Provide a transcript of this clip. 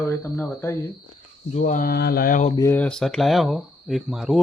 હવે તમને બતાવીએ. જો આ લાયા હો, બે શર્ટ લાયા હો, એક મારું.